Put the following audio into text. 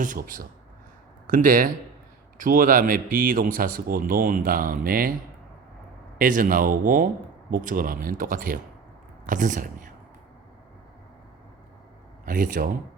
수가 없어. 근데 주어 다음에 be동사 쓰고 known 다음에 as 나오고 목적어 나오면 똑같아요. 같은 사람이야. 알겠죠?